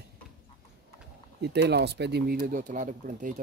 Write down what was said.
E tem lá os pés de milho do outro lado que eu plantei.